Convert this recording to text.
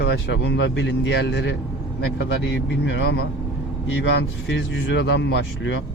Arkadaşlar, bunu da bilin. Diğerleri ne kadar iyi bilmiyorum ama iyi bir antifriz 100 liradan başlıyor.